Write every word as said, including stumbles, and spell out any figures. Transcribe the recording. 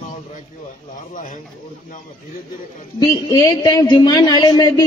भी एक टाइम जुमान वाले में भी।